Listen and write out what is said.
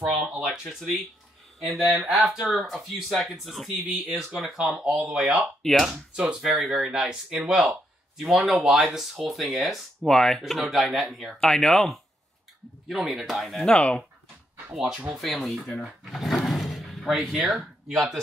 From electricity. And then after a few seconds, this TV is going to come all the way up. Yep. So it's very, very nice. And Will, do you want to know why this whole thing is? Why? There's no dinette in here. I know. You don't need a dinette. No. I'll watch your whole family eat dinner. Right here, you got this.